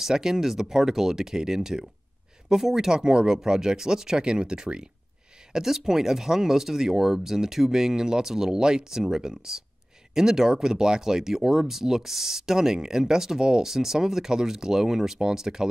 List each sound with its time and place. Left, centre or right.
0.0 s speech: centre
5.5 s speech: centre